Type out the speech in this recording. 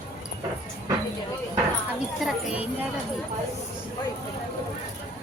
అవి ఇస్తారక్క, ఏం కాదు అవి.